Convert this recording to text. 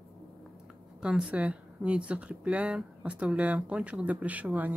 В конце нить закрепляем, оставляем кончик для пришивания.